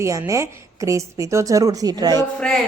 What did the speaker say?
અને ક્રિસ્પી. તો જરૂરથી ટ્રાય. ફ્રેન્ડ.